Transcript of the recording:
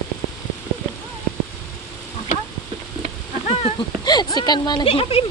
Sikan man.